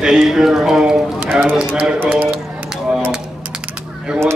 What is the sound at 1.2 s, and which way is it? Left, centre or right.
Speech, right.